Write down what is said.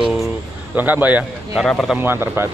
Lengkap Mbak ya, karena pertemuan terbatas.